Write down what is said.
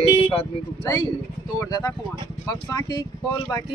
प्राथमिक उपचार नहीं तोड़ जाता कुआं बक्सा की खोल बाकी।